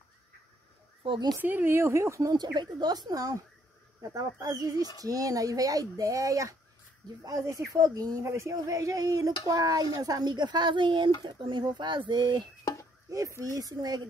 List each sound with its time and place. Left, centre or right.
1.4 s speech: right
2.3 s speech: right
8.2 s speech: right
13.1 s speech: right